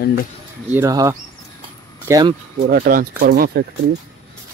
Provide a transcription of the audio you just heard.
And ये रहा camp, पूरा ट्रांसफार्मर फैक्ट्री।